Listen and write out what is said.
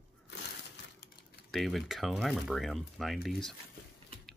David Cone, I remember him, 90s.